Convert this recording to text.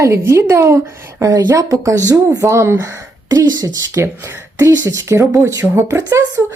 Далі відео я покажу вам трішечки робочого процесу.